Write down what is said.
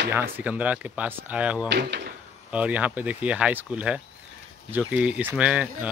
यहाँ सिकंदरा के पास आया हुआ हूँ और यहाँ पे देखिए हाई स्कूल है, जो कि इसमें